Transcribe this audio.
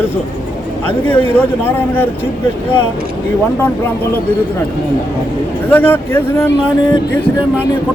తెలుసు. అందుకే ఈరోజు నారాయణ గారు చీఫ్ గెస్ట్గా ఈ వన్ టౌన్ ప్రాంతంలో తిరుగుతున్నాడు. నిజంగా కేశినేని నాని.